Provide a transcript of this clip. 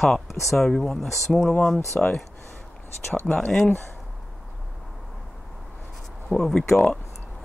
Cup. So we want the smaller one, so let's chuck that in. What have we got?